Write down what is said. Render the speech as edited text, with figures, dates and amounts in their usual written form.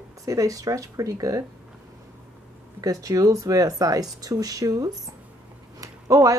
See, they stretch pretty good because Julez wear size 2 shoes. Oh, I